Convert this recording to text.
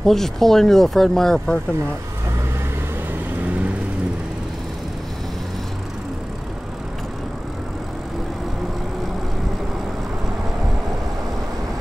We'll just pull into the Fred Meyer parking lot.